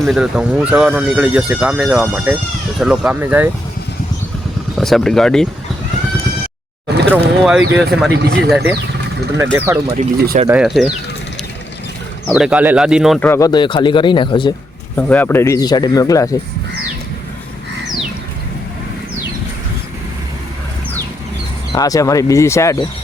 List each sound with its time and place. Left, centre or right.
0.0 s speech: centre
4.8 s speech: centre
7.1 s speech: centre
8.1 s speech: right
9.4 s speech: centre
10.0 s speech: right
10.5 s speech: centre
12.3 s speech: centre
14.9 s speech: centre
21.7 s speech: centre